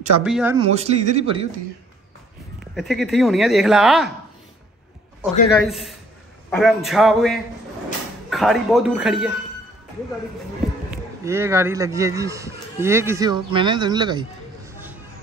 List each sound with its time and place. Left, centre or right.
0.2 s speech: centre
0.7 s speech: centre
2.6 s speech: centre
5.2 s speech: centre
10.9 s speech: centre